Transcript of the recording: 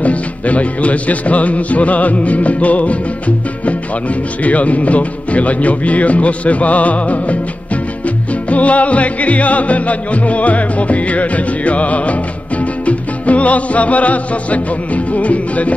De la iglesia están sonando, anunciando que el año viejo se va. La alegría del año nuevo viene ya. Los abrazos se confunden.